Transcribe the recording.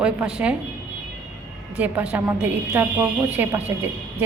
ওই পাশে যে পাশে আমাদের ইফতার করব সে পাশে।